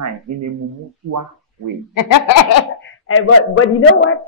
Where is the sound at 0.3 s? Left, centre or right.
Right.